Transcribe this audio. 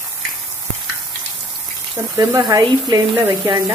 ரொம்ப ஹை ஃப்ளேமில் வைக்க வேண்டாம்.